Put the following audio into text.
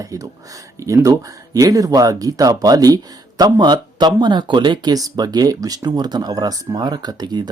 ಇದು ಎಂದು ಹೇಳಿರುವ ಗೀತಾ ಬಾಲಿ, ತಮ್ಮ ತಮ್ಮನ ಕೊಲೆ ಕೇಸ್ ಬಗ್ಗೆ ವಿಷ್ಣುವರ್ಧನ್ ಅವರ ಸ್ಮಾರಕ ತೆಗೆದ.